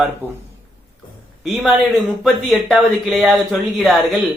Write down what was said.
பார்ப்போம். ஈமானுடைய 38வது கிளையாக சொல்கிறார்கள்.